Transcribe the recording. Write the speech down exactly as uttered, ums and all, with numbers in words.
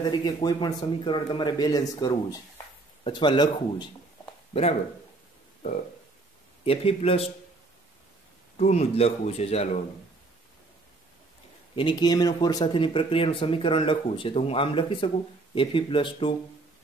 તરીકે કોઈ પણ સમીકરણ તમારે બેલેન્સ કરવું છે અથવા લખવું છે, બરાબર? એફી પ્લસ ટુનું જ લખવું છે. ચાલો, એની કેએમએનઓ ફોર સાથેની પ્રક્રિયાનું સમીકરણ લખવું છે, તો હું આમ લખી શકું, એફી પ્લસ ટુ.